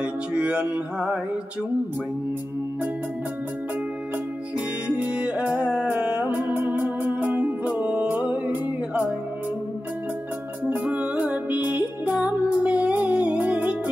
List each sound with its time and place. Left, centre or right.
0.0 s music: centre
4.6 s music: centre
10.6 s music: centre